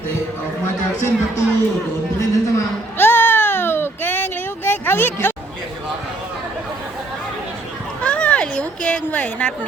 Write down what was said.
เตะออกมาจากเส้นประตูโดนผู้เล่นทั้งสมัคร เออเก่งหลิวเก่งเอาอีกเอา เอ้ยหลิวเก่งเว้ยนัด